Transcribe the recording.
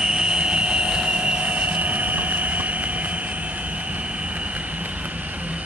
(no speech)